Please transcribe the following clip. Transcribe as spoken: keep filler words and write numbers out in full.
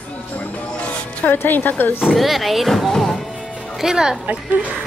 How are tiny tacos? Good, I ate them all. Kayla.